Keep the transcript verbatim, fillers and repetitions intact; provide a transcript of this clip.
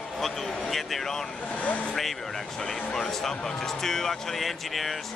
How to get their own flavor actually for the stompboxes to actually engineers.